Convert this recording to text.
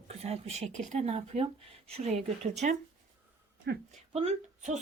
Güzel bir şekilde ne yapıyorum? Şuraya götüreceğim. Bunun sos.